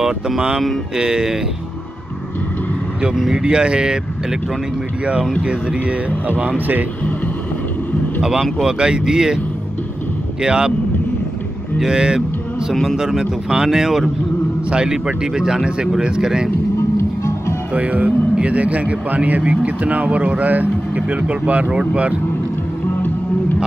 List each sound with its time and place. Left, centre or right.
0.9 s speech: centre
3.2 s speech: centre
5.4 s speech: centre
8.2 s speech: centre
10.4 s speech: centre
11.8 s speech: centre
14.7 s speech: centre
16.9 s music: left
17.7 s speech: right